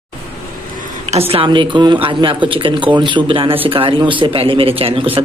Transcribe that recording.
अस्सलाम वालेकुम। आज मैं आपको chicken corn soup बनाना सिखा रही हूँ। उससे पहले मेरे चैनल को।